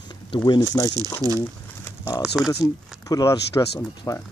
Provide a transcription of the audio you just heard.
The wind is nice and cool, so it doesn't put a lot of stress on the plant.